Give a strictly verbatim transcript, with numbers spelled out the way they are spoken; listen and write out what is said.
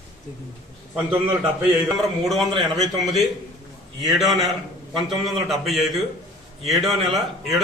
పంతొమ్మిది వందల డెబ్బై ఐదు నెంబర్ మూడు వందల ఎనభై తొమ్మిది ఏడో నెల పంతొమ్మిది వందల డెబ్బై ఐదు ఏడో నెల ఏడో.